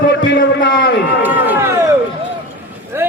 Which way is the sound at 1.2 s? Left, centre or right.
Centre.